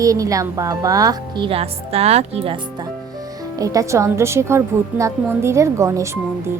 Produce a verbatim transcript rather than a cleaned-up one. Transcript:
নিলাম। বাবা, কি রাস্তা, কি রাস্তা! এটা চন্দ্রশেখর ভূতনাথ মন্দিরের গণেশ মন্দির।